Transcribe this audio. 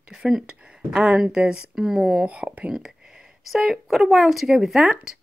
Different. And there's more hot pink. So, got a while to go with that.